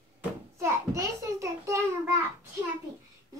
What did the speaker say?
So this is the thing about camping.